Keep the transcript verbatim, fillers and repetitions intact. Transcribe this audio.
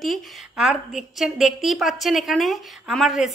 আর দেখছেন, দেখতেই পাচ্ছেন এখানে আমার।